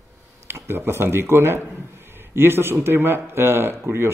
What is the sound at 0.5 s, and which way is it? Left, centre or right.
Speech, right.